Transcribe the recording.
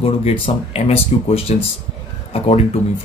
Going to get some MSQ questions according to me.